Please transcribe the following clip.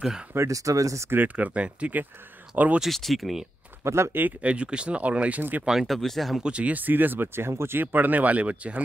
पे disturbances create करते हैं, ठीक है, और वो चीज़ ठीक नहीं है। मतलब एक एजुकेशनल ऑर्गेनाइजेशन के point of view से हमको चाहिए सीरियस बच्चे, हमको चाहिए पढ़ने वाले बच्चे। हम।